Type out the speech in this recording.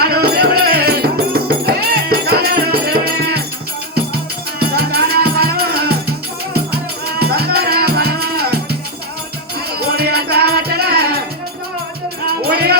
దేవుడే.